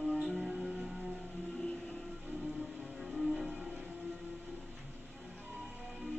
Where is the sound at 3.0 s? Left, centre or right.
Centre.